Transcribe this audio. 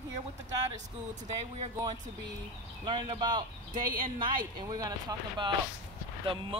Here with the Goddard School. Today we are going to be learning about day and night, and we're going to talk about the moon.